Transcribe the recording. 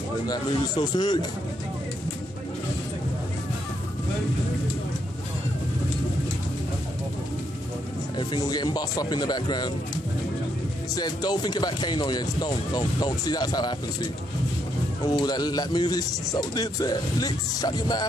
And that move is so sick. Everything will getting bust up in the background. Said, don't think about Kano yet. Don't. See, that's how it happens. See. Oh, that move is so dipset. Licks, shut your mouth.